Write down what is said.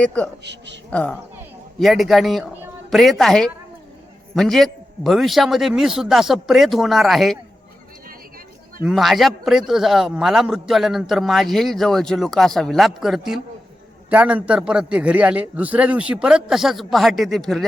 एक या ठिकाणी प्रेत आहे, म्हणजे भविष्यामध्ये मी सुद्धा असं प्रेत होणार आहे. माझ्या प्रेत मला मृत्यू आल्यानंतर माझेही जवळचे लोक असा विलाप करतील. त्यानंतर परत ते घरी आले. दुसऱ्या दिवशी परत तशाच पहाटे ते फिरले.